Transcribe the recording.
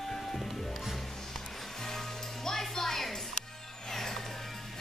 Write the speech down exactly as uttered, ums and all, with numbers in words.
Y-Flyers!